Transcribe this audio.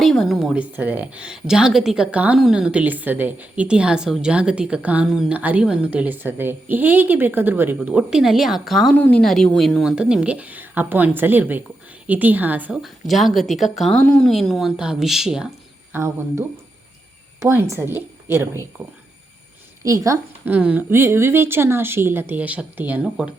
ಅರಿವನ್ನು ಮೂಡಿಸ್ತದೆ, ಜಾಗತಿಕ ಕಾನೂನನ್ನು ತಿಳಿಸ್ತದೆ. ಇತಿಹಾಸವು ಜಾಗತಿಕ ಕಾನೂನಿನ ಅರಿವನ್ನು ತಿಳಿಸ್ತದೆ. ಹೇಗೆ ಬೇಕಾದರೂ ಬರಿಬೋದು. ಒಟ್ಟಿನಲ್ಲಿ ಆ ಕಾನೂನಿನ ಅರಿವು ಎನ್ನುವಂಥದ್ದು ನಿಮಗೆ ಆ ಪಾಯಿಂಟ್ಸಲ್ಲಿ ಇರಬೇಕು. ಇತಿಹಾಸವು ಜಾಗತಿಕ ಕಾನೂನು ಎನ್ನುವಂತಹ ವಿಷಯ ಆ ಒಂದು ಪಾಯಿಂಟ್ಸಲ್ಲಿ ಇರಬೇಕು. ಈಗ ವಿವೇಚನಾಶೀಲತೆಯ ಶಕ್ತಿಯನ್ನು ಕೊಡ್ತದೆ.